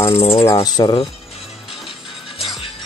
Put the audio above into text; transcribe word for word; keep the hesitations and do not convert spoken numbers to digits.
Anu laser.